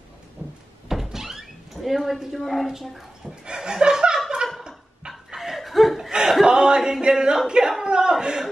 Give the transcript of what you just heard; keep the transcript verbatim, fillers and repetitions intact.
You know what? Did you want me to check? Oh, I didn't get it on camera.